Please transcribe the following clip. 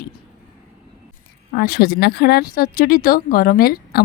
আর সজনা খাড়ার চচ্চড়ি তো গরমের।